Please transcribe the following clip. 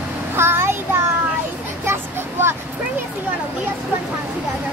Hi guys! Just what previously on Aaliyah's Fun Time together.